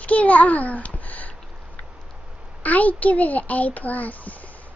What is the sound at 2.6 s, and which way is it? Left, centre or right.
A child's voice, left.